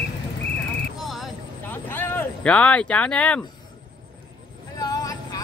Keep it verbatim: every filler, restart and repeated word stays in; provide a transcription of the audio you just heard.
Rồi chào anh em.